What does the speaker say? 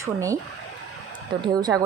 নেই। তো ঢেউসাগর।